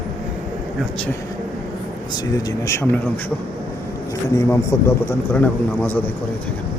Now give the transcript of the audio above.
হচ্ছে মসজিদে জিনের সামনের অংশ, যেখানে ইমাম খুতবা প্রদান করেন এবং নামাজ আদায় করে থাকেন।